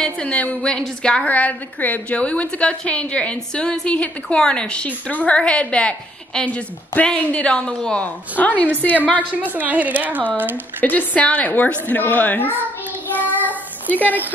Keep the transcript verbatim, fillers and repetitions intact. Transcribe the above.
And then we went and just got her out of the crib. Joey went to go change her, and as soon as he hit the corner, she threw her head back and just banged it on the wall. I don't even see a mark. She must have not hit it that hard. It just sounded worse than it was. You got a